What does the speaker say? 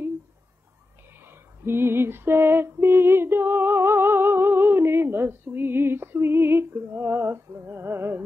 He set me down in the sweet, sweet grassland.